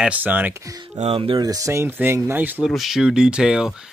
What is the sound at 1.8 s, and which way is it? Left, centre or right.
Speech, right.